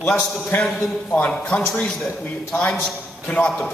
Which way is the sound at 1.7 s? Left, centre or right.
Centre.